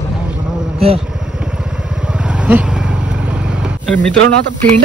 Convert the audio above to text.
तर मित्रांनो, आता पेंड.